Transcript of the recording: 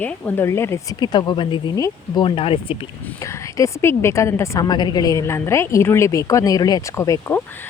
ಒಂದೊಳ್ಳೆ recipe ತೊಗೊಬಂದಿದ್ದೀನಿ, bonda recipe. ರೆಸಿಪಿಗೆ ಬೇಕಾದಂಥ ಸಾಮಗ್ರಿಗಳೇನಿಲ್ಲ ಅಂದರೆ ಈರುಳ್ಳಿ ಬೇಕು, ಅದನ್ನ ಈರುಳ್ಳಿ ಹೆಚ್ಕೋಬೇಕು.